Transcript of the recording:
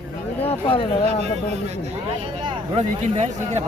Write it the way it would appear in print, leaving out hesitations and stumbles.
ఇదే పాలు అంత దూడ తీసింది. దూడ వీకిందే.